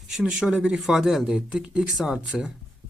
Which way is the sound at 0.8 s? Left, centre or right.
Centre.